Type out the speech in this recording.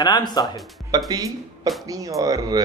And I'm Sahil. पति पत्नी और